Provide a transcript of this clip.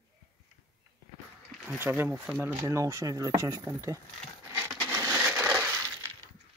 Aici avem o femelă de 91,5 puncte.